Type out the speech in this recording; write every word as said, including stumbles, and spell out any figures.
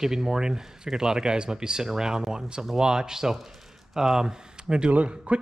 Thanksgiving morning. Figured a lot of guys might be sitting around wanting something to watch. So um, I'm gonna do a little quick.